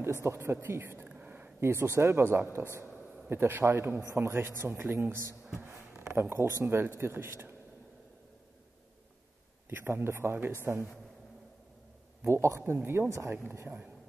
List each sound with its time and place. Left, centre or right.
0.0 s a man's voice: right
1.0 s a sound: right
1.6 s a man's voice: right
5.6 s a sound: right
6.6 s a man's voice: right
9.7 s a man's voice: right
12.3 s a man's voice: right